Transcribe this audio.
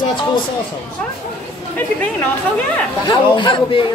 Allowed to call us arseholes? If you're being an arsehole, yeah. But how will being